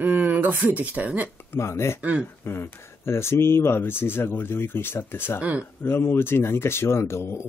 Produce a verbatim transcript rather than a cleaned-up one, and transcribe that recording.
うん、が増えてきたよね。まあね。うん。うん。だから休みは別にさ、ゴールデンウィークにしたってさ、うん俺はもう別に何かしようなんて。